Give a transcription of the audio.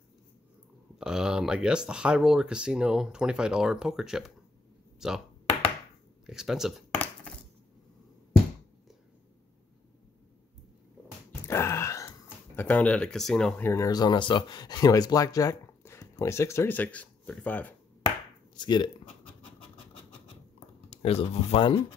I guess the High Roller Casino $25 poker chip. So, expensive. I found it at a casino here in Arizona. So, anyways, blackjack, 26, 36, 35. Let's get it. There's a 1.